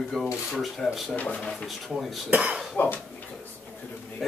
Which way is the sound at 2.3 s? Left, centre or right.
Right.